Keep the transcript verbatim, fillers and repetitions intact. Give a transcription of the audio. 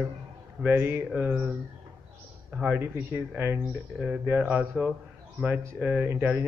Very uh, hardy fishes, and uh, they are also much uh, intelligent.